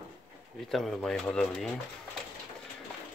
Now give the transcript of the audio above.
Witamy w mojej hodowli.